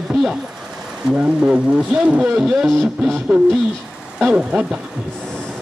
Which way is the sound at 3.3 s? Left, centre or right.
Right.